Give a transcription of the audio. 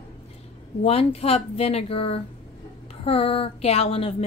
1 cup vinegar per gallon of milk.